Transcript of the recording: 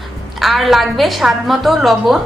আর লাগবে স্বাদ মতো লবণ।